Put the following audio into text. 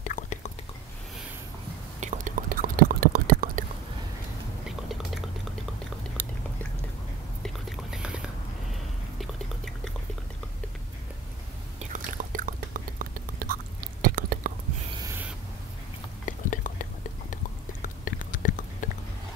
Tickle, tickle, tickle. Tickle, tickle, tickle, tickle, tickle, tickle, tickle. Tickle, tickle, tickle, tickle, tickle, tickle, tickle, tickle, tickle, tickle. Tickle, tickle, tickle, tickle. Tickle, tickle, tickle, tickle, tickle, tickle. Tickle, tickle, tickle, tickle, tickle, tickle, tickle, tickle, tickle.